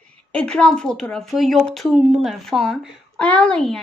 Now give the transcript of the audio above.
Ekran fotoğrafı yok, Tumblr falan ayarlayın yani.